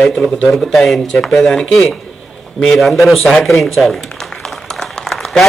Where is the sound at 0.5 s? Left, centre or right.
Centre.